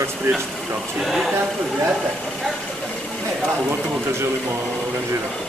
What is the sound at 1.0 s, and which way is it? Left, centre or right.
Speech, centre.